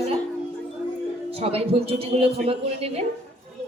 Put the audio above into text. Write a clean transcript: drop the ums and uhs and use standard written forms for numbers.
সবাই ভুল ত্রুটিগুলো ক্ষমা করে নেবেন।